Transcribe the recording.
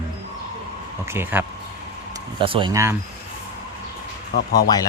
โอเคครับ ก็สวยงาม ก็พอไหวแล้ว